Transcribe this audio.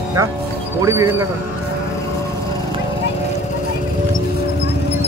ഓടി വീഴില്ല.